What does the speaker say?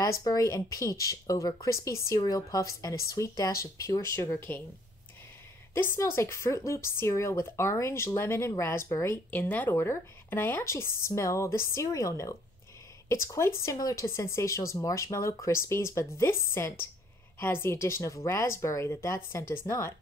Raspberry and peach over crispy cereal puffs and a sweet dash of pure sugar cane. This smells like Fruit Loops cereal with orange, lemon, and raspberry in that order, and I actually smell the cereal note. It's quite similar to Scentsational's Marshmallow Krispies, but this scent has the addition of raspberry that that scent does not.